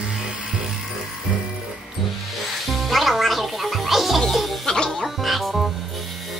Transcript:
I got a lot of hair to clean up, by the way. Not donated you. Nice.